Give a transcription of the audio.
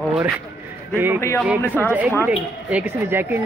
और एक इसने जैकेट।